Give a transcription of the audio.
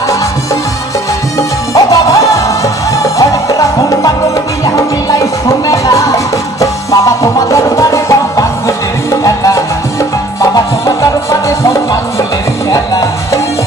ও বাবা, হরেক রকম পাগল দিয়া মিলাইছো মেলা। বাবা তোমার দরবারে সব পাগলের খেলা, বাবা তোমার দরবারে সব পাগলের খেলা।